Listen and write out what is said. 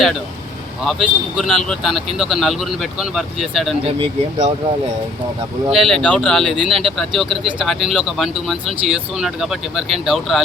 Office ముగ్గురు నలుగురు తన కింద ఒక నలుగురిని పెట్టుకొని వర్క్ చేశాడండి. అంటే మీకు ఏం డౌట్ రాలే ఇంత డబ్బులు? లేదు, డౌట్ రాలేదు. ఎందుకంటే ప్రతి ఒక్కరికి స్టార్టింగ్లో ఒక 1-2 మంత్స్ నుంచి చేస్తూ ఉన్నాడు కాబట్టి ఎవరికైనా డౌట్ రాలేదు.